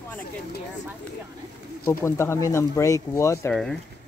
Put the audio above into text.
Pupunta kami ng Breakwater.